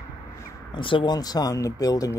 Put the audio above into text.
And so one time the building